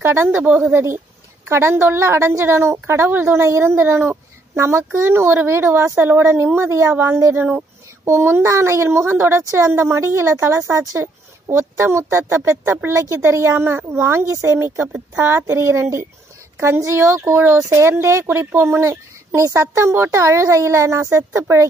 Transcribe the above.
கடந்து போகுதடி. கடந்தொல்ல அடைஞ்சிடணும், கடவுள் துணை இருந்துடணும், நமக்குன்னு ஒரு வீடு வாசலோட நிம்மதியா வாழ்ந்திடணும். உன் முந்தானையில் முகந்தொடச்சு அந்த மடியில தலை சாச்சு ஒத்த முத்தத்தை பெத்த பிள்ளைக்கு தெரியாம வாங்கி சேமிக்க பித்தா திரியிரண்டி. கஞ்சியோ கூழோ சேர்ந்தே குடிப்போம்னு நீ சத்தம் போட்டு அழுகையில நான் செத்து பிழை.